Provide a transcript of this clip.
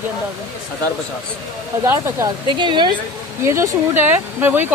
1050। 1050। देखिए व्यूअर्स, ये जो सूट है मैं वही।